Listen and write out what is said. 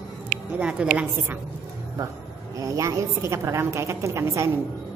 N'i donna toutes les langues sisan, bon, yan i bɛ se k'i ka programme kɛ, i ka teli ka message min.